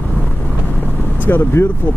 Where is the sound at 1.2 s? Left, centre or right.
Left.